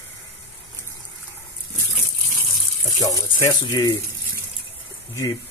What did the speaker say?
Aqui, ó, o excesso de